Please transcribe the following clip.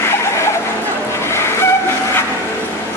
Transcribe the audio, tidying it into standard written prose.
(no speech)